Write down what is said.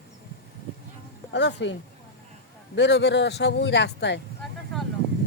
ও বেরো বেরো, সব ওই রাস্তায়।